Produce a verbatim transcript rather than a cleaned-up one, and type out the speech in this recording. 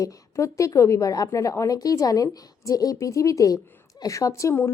প্রত্যেক রবিবার আপনারা অনেকেই জানেন যে এই পৃথিবীতে সবচেয়ে মূল্য।